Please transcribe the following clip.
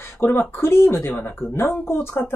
これはクリームではなく軟膏を使った。